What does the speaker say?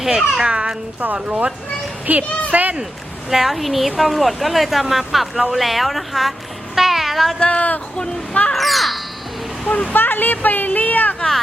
เหตุการณ์จอดรถผิดเส้น แล้วทีนี้ตำรวจก็เลยจะมาปรับเราแล้วนะคะ แต่เราเจอคุณป้า คุณป้ารีบไปเรียกอ่ะ